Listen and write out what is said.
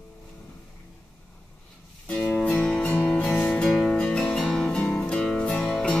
(no speech)